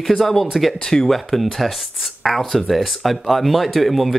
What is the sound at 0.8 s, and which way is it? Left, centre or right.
Speech, centre.